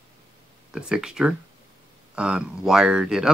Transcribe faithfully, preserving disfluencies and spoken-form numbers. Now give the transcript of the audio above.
the fixture, um, wired it up.